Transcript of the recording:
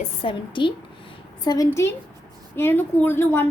17 17 ഞാനൊന്ന് കൂടുതൽ 1.